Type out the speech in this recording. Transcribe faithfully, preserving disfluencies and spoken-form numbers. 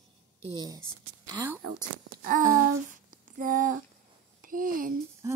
Is out of the pen.